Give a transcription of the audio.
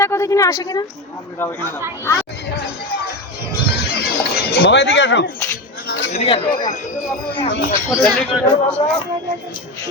দেখো কিনা আসে কিনা। বাবা, এদিকে আসো, এদিকে আসো।